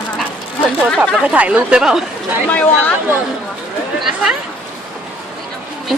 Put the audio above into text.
เป็นโทรศัพท์แล้วก็ถ่ายรูปด้วยเปล่า ทำไมวะ